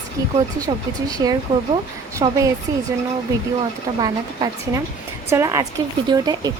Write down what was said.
কী করছি সব কিছু শেয়ার করব। সবে এসেছি, এই জন্য ভিডিও অতটা বানাতে পারছি না। চলো আজকে ভিডিওটা।